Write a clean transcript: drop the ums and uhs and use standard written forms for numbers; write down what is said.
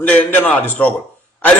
Ndị nọ na the struggle. I.